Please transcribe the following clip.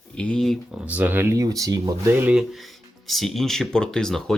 І взагалі у цій моделі всі інші порти знаходяться.